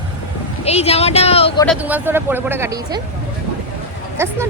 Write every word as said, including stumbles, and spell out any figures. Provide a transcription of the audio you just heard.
এই জামাটা ও গোটা দু মাস ধরে পরে পরে কাটিয়েছে। That's not.